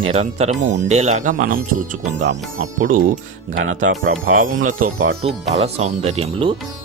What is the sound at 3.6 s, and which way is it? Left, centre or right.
Speech, right.